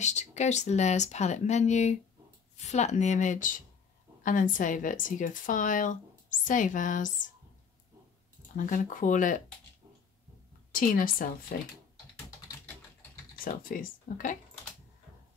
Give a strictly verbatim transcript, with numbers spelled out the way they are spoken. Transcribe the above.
Go to the layers palette menu, flatten the image, and then save it. So you go File, Save As, and I'm gonna call it Tina Selfie. Selfies, okay?